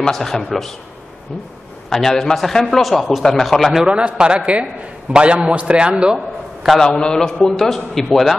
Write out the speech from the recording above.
Más ejemplos. Añades más ejemplos o ajustas mejor las neuronas para que vayan muestreando cada uno de los puntos y pueda